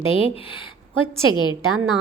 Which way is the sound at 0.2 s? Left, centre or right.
Left.